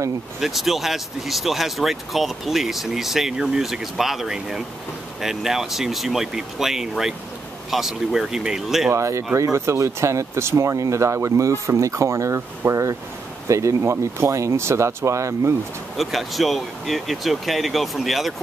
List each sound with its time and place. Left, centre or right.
0.4 s speech: centre
8.9 s speech: right
16.0 s speech: centre